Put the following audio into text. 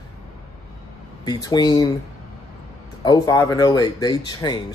Between 05 and 08, they changed.